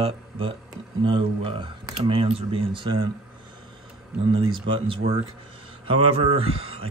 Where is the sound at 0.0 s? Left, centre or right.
Centre.